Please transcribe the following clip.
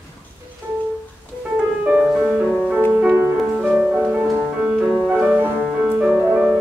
(no speech)